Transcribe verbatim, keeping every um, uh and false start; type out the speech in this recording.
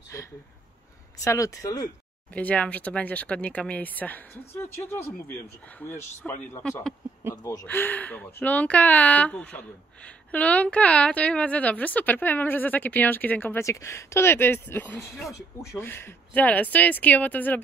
Salut. Salut. Wiedziałam, że to będzie szkodnika miejsce. Co, co ja ci od razu mówiłem, że kupujesz spanie dla psa na dworze. Zobacz. Lunka! Tylko usiadłem. Lunka, to jest bardzo dobrze. Super, powiem wam, że za takie pieniążki ten komplecik. Tutaj to jest... Nie siedziała się usiądź i Zaraz, to jest kijowo to zrobione.